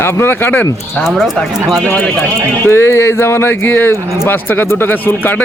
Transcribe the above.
আপনারা কাটেন? আমরাও কাটি, মাঝে মাঝে কাটি। তো এই জামানায় কি 5 টাকা 2 টাকা চুল কাটে?